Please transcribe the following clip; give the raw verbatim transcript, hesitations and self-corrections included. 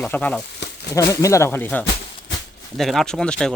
সব ভালো, এখানে মিলা রাখো খালি। হ্যাঁ দেখেন আটশো পঞ্চাশ টাকা।